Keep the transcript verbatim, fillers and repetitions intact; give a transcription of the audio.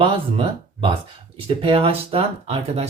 Baz mı? Baz. İşte pH'tan arkadaşlar.